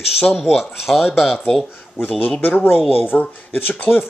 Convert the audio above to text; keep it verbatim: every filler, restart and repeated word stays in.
Somewhat high baffle with a little bit of rollover. It's a cliff.